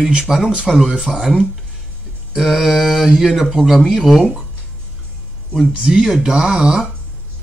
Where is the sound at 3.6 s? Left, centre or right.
Centre.